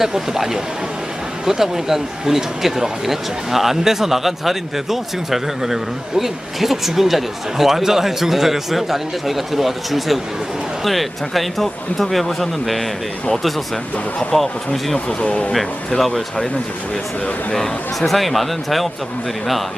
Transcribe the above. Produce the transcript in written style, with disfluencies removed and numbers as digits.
될 것도 많이 없고 그렇다 보니까 돈이 적게 들어가긴 했죠. 아, 안 돼서 나간 자리인데도 지금 잘 되는 거네요, 그러면? 여기 계속 죽은 자리였어요. 아, 완전 아예 죽은 자리였어요? 죽은 자리인데 저희가 들어와서 줄 세우고 있는 겁니다. 오늘 잠깐 인터뷰 해보셨는데 네. 좀 어떠셨어요? 너무 바빠갖고 정신이 없어서 네. 대답을 잘했는지 모르겠어요. 근데 세상에 많은 자영업자분들이나.